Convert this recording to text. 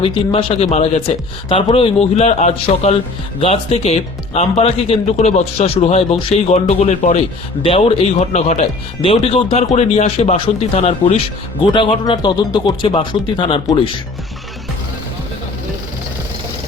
3 মাস আগে মারা গেছে। তারপরে ওই মহিলার আজ সকাল গাছ থেকে আমপাড়াকে কেন্দ্র করে বচসা শুরু হয় এবং সেই গন্ডগোলের পরে দেওর এই ঘটনা ঘটায়। দেহটিকে উদ্ধার করে নিয়ে আসে বাসন্তী থানার পুলিশ। গোটা ঘটনার তদন্ত করছে বাসন্তী থানার পুলিশ।